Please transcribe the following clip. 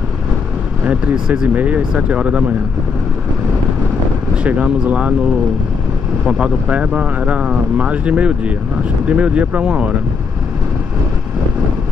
Entre 6:30 e 7 horas da manhã. Chegamos lá no Pontal do Peba, era mais de meio-dia, acho que de meio-dia para 1 hora.